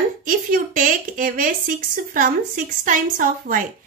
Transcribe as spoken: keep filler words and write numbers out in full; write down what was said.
If you take away six from six times of y.